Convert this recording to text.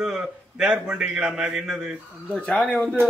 தயார் பண்றீங்களாமே, அது என்னது? இந்த சாணியை வந்து